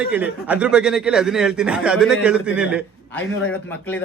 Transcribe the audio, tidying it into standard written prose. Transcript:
ಕೇಳಿ, ಅದ್ರ ಬಗ್ಗೆನೇ ಕೇಳಿ, ಅದನ್ನೇ ಹೇಳ್ತೀನಿ, ಅದನ್ನೇ ಕೇಳ್ತೀನಿ ಇಲ್ಲಿ. 550 ಮಕ್ಕಳಿದಾರೆ.